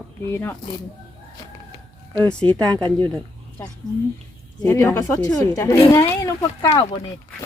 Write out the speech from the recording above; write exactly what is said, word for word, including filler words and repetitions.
ดีเนาะดิน เออสีต่างกันอยู่เด้อ จ้ะ สี เดี๋ยวก็สดชื่นจ้ะ นี่ไงนพเก้าบ่นี่